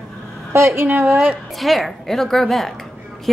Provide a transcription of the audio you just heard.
But you know what? It's hair. It'll grow back.